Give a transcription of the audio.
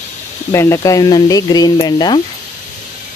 బెండకాయ ఉందండి, గ్రీన్ బెండ.